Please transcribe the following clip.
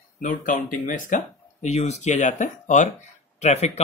Node counting में इसका use किया जाता है। और ट्रैफिक।